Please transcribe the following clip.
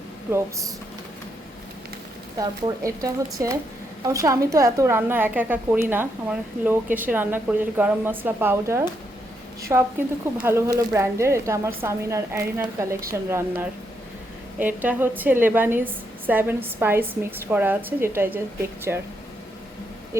Cloves. তারপর এটা হচ্ছে, অবশ্য আমি তো এত রান্না একা একা করি না, আমার লোক এসে রান্না করে। যেটা গরম মশলা পাউডার, সব কিন্তু খুব ভালো ভালো ব্র্যান্ডের। এটা আমার সামিনার অ্যারিনার কালেকশন রান্নার। এটা হচ্ছে Lebanese 7 spice mixed করা আছে, যেটা এই যে পিকচার।